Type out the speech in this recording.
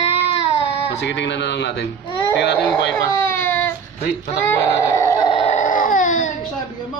O, sige, tingnan na lang natin. Tingnan natin yung buhay pa. Ay, patakbuhan natin. Isa, bigyan mo.